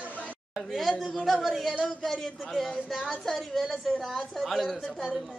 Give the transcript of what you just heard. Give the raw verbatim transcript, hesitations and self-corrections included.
நேத்து கூட ஒரு இலவு காரியத்துக்கு இந்த ஆசாரி வேலை செய்யற ஆசாரி இறந்துட்டாருன்னு.